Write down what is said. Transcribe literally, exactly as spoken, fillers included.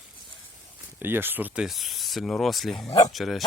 Є ж сорти сильнорослі черешні.